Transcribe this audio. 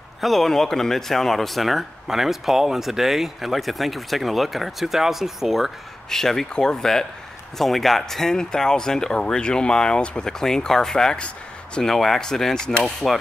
Hello and welcome to Midtown Auto Center. My name is Paul, and today I'd like to thank you for taking a look at our 2004 Chevy Corvette. It's only got 10,000 original miles with a clean Carfax, so no accidents, no flood.